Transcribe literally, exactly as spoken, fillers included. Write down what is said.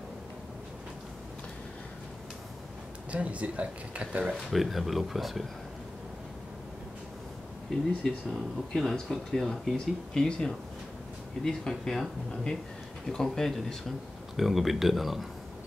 This one is it like cataract? Wait, have a look first. Wait. Okay, this is uh, okay lah, it's quite clear lah. Can you see? Can you see or not? Okay, this is quite clear. Mm-hmm. Okay, you compare to this one. That one gonna be dirt or not?